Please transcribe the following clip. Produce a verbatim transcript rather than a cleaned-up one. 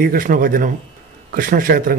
ശ്രീകൃഷ്ണ ഭജനം, കൃഷ്ണക്ഷേത്രം.